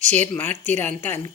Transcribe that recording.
Share ಮಾಡ್ತೀರಾ ಅಂತ.